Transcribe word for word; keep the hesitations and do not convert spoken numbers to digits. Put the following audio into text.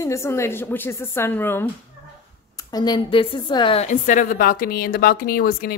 This one, which is the sunroom. And then this is uh, instead of the balcony, and the balcony was gonna